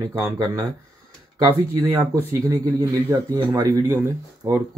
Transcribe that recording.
काम करना है। काफ़ी चीज़ें आपको सीखने के लिए मिल जाती हैं हमारी वीडियो में और।